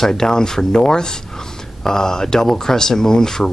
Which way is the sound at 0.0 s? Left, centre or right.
Centre.